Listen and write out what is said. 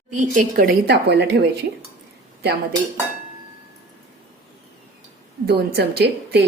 ती एक कढई तापवायला ठेवायची, त्यामध्ये 2 चमचे तेल.